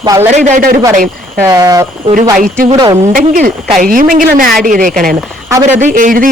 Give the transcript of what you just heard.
വളരെ ഇതായിട്ട് അവർ പറയും, ഒരു വൈറ്റും കൂടെ ഉണ്ടെങ്കിൽ കഴിയുമെങ്കിൽ ഒന്ന് ആഡ് ചെയ്തേക്കണേന്ന്. അവരത് എഴുതി.